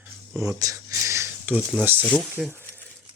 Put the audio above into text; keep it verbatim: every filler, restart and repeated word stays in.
От. Тут у нас руки.